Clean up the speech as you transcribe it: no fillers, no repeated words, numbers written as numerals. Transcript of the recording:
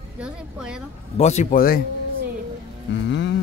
Yo sí puedo. ¿Vos sí podés? Sí.